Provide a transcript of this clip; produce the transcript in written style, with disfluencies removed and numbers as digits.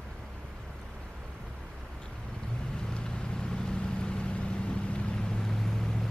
(no speech)